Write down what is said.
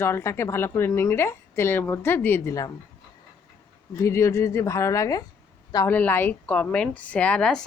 জলটাকে ভালো করে নিংড়ে তেলের মধ্যে দিয়ে দিলাম। ভিডিওটি যদি ভালো লাগে তাহলে like, comment, share আর।